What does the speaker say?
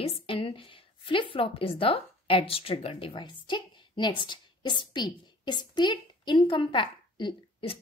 And flip flop is the edge trigger device. ठीक, next speed. Speed in